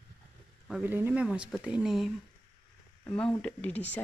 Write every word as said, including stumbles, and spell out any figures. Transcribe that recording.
Mobil ini memang seperti ini. Memang udah didesain.